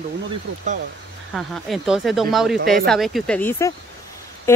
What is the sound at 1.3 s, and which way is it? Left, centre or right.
Speech, centre.